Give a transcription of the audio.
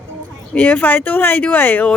มีไฟตู้ให้ด้วยโอ้